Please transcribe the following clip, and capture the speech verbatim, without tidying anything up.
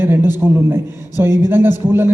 రెండు స్కూళ్ళు ఉన్నాయి. సో ఈ విధంగా స్కూళ్ళని.